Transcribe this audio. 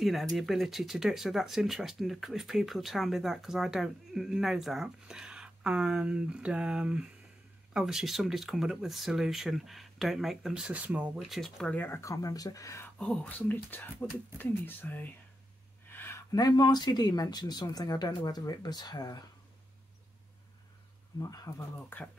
You know, the ability to do it. So that's interesting if people tell me that, because I don't know that. And obviously somebody's coming up with a solution, don't make them so small, which is brilliant. I can't remember. So, oh, somebody, what did Thingy say? I know Marcy D mentioned something. I don't know whether it was her. I might have a look at.